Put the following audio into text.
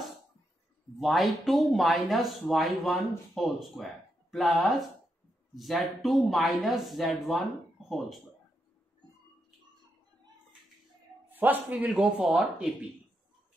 Y2 minus Y1 whole square plus Z2 minus Z1 whole square. First we will go for AP.